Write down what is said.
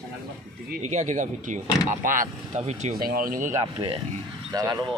Iki lagi tak video. Papat. Tak video. Sing all new kabeh. Lah karo.